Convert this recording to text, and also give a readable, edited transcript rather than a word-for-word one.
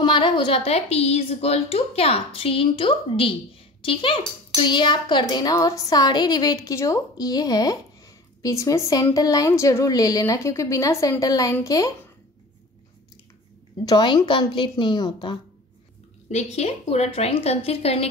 हमारा हो जाता है P is equal to क्या, 3 इंटू D, ठीक है। तो ये आप कर देना और सारे रिवेट की जो ये है बीच में सेंटर लाइन जरूर ले लेना, क्योंकि बिना सेंटर लाइन के ड्राइंग कंप्लीट नहीं होता। देखिए पूरा ड्राइंग कंप्लीट करने।